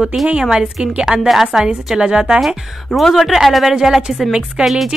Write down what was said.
होती हैं, ये हमारी स्किन के अंदर आसानी से चला जाता है। Rose water aloe vera gel अच्छे से मिक्स कर लीजिए।